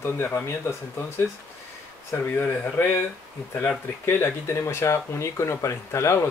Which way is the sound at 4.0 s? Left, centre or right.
Left.